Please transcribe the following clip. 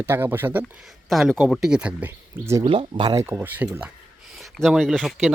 টাকা পয়সা দেন, তাহলে কবর টিকে থাকবে। যেগুলো ভাড়াই কবর সেগুলা, যেমন এগুলো সব কেনা।